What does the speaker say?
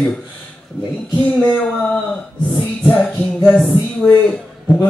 Nikilewa sitaki ngasiwe.